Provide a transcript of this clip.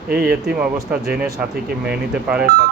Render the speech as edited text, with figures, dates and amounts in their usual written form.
এই এতিম অবস্থা জেনে সাথীকে মেনে নিতে পারে।